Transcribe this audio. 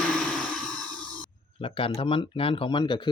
หลักการทำงานของมันก็คื